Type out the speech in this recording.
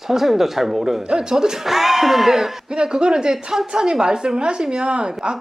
선생님도 잘 모르는. 저도 잘 모르는데 그냥 그거를 이제 천천히 말씀을 하시면 아.